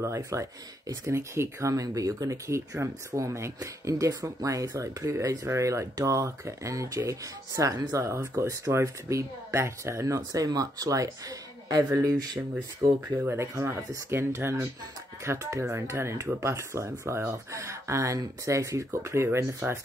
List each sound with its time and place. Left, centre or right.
0.0 s speech: right
8.0 s speech: right
13.2 s speech: right